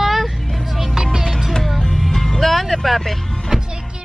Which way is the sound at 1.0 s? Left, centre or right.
Right.